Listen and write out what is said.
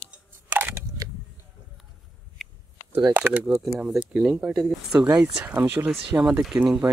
তো গাইজ চলো এগুলো কিনে আমাদের ক্লিনিং পয়েন্টের দিকে। তো গাইজ আমি চলে এসেছি আমাদের ক্লিনিং পয়েন্ট।